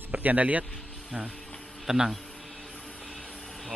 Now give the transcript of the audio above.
Seperti Anda lihat, nah, tenang.